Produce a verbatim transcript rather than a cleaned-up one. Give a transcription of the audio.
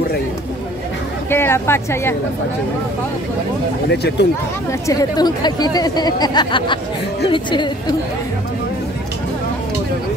Rey. ¿Qué de la pacha ya? De la pacha. O leche tunca. Leche de tunca quiere. Leche de tunca.